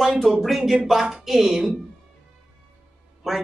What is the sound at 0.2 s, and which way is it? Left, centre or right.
A woman's voice, centre.